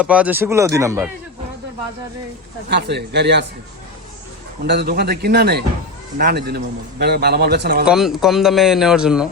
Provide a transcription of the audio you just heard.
পাওয়া যায় সেগুলোও 2 নাম্বার। আছে, গাড়ি আছে, ওটা তো দোকান থেকে কিনা নেই না নেই 2 নম্বর মাল, ভালো মাল বেচে না। কম কম দামে নেওয়ার জন্য।